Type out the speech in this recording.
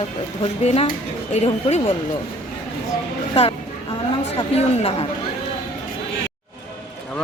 ধরবে না, এইরকম করে বললো। তার আমার নাম সাফিউন নাহার।